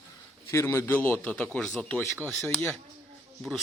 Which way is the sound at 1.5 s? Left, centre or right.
Centre.